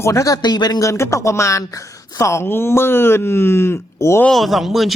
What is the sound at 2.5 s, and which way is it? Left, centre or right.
Speech, left.